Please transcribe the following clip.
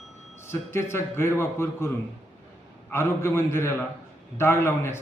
सत्तेचा गैरवापर करून आरोग्य मंदिराला डाग लावण्यास.